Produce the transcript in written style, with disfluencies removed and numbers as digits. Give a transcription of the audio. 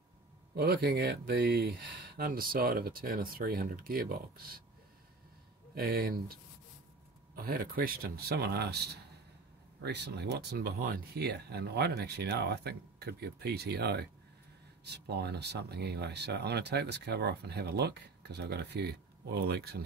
We're looking at the underside of a Turner 300 gearbox, and I had a question. Someone asked recently, what's in behind here? And I don't actually know. I think it could be a PTO spline or something anyway. So I'm going to take this cover off and have a look, because I've got a few oil leaks in.